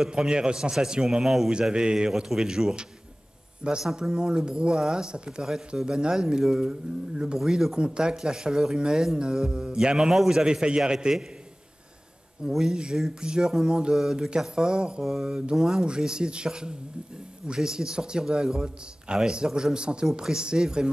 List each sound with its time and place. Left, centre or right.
0.0 s a man's voice: centre
1.5 s a man's voice: centre
3.9 s a man's voice: centre
9.9 s a man's voice: centre
12.4 s a man's voice: centre